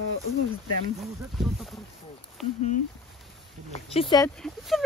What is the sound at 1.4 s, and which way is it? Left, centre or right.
Speech, centre.